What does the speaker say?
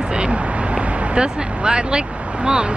Doesn't, I like, Mom,